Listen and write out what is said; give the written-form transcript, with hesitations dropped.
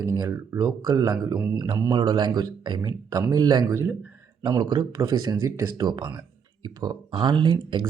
நீங்கள் local language, நம்மளோட language, ஐ மீன் தமிழ் லாங்குவேஜில் நம்மளுக்கு ஒரு ப்ரொஃபிஷியன்சி டெஸ்ட் வைப்பாங்க. இப்போது ஆன்லைன்.